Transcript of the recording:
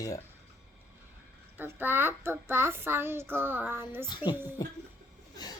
ป๊าป๊าป๊าป๊าฟังก่อนสิ